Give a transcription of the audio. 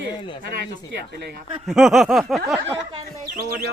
ทนายสมเกียรติไปเลยครับ โลเดียว